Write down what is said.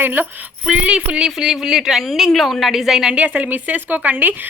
లో fully fully fully fully ట్రెండింగ్లో ఉన్న డిజైన్ అండి. అసలు మిస్ చేసుకోకండి.